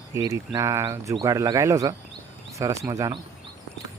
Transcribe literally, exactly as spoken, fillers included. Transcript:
એ રીતના જુગાડ લગાવેલો છે, સરસ મજાનો.